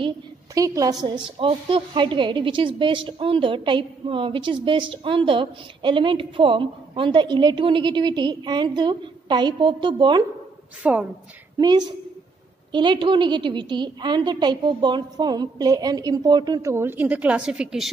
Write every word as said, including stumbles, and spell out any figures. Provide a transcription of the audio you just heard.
Three classes of the hydride which is based on the type uh, which is based on the element form, on the electronegativity and the type of the bond form. Means electronegativity and the type of bond form play an important role in the classification.